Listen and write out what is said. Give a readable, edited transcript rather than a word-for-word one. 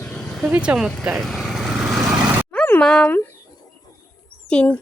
খুবই চমৎকার। মাম্মাম।